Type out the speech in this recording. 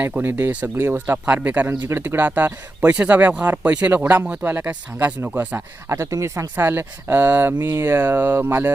नाही कोणी दे, सगळी अवस्था फार बेकार. आणि जिकडे तिकडं आता पैशाचा व्यवहार, पैशाला एवढा महत्त्व आला काय सांगाच नको असा. आता तुम्ही सांगसाल मी मला.